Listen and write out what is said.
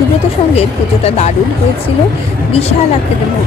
সুব্রত সঙ্গের পুজোটা দারুণ হয়েছিল, বিশাল আকারের।